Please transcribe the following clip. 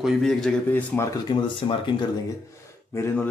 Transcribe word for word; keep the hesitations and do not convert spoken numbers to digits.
कोई भी एक जगह पे इस मार्कर की मदद से मार्किंग कर देंगे। मेरे नॉलेज।